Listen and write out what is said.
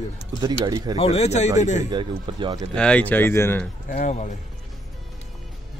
उधर ही गाड़ी खड़ी कर दी, गाड़ी खड़ी करके ऊपर जाके। है ही चाहिए ना। है वाले।